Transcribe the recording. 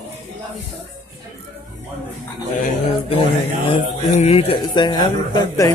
Say happy birthday.